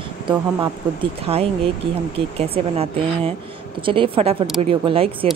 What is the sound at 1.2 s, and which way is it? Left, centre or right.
Speech, right.